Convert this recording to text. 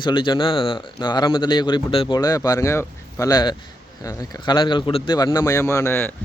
சொல்லி சொன்னால் நான் ஆரம்பத்திலேயே குறிப்பிட்டது போல் பாருங்கள், பல கலர்கள் கொடுத்து வண்ணமயமான.